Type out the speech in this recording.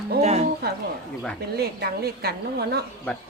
โอ้ จ้ะ ค่ะพ่อ อยู่บ้าน เป็นเลขดังเลขกันเนาะพ่อเนาะ บัด